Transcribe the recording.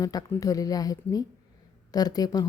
टाकून ठेवलेले आहेत मी, तर ते पण.